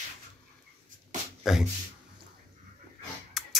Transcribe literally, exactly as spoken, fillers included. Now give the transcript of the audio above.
اهي.